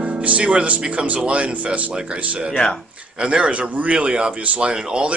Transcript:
You see where this becomes a line fest, like I said. Yeah. And there is a really obvious line, and all